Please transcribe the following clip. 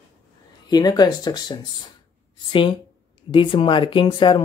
In a constructions, see, these markings are.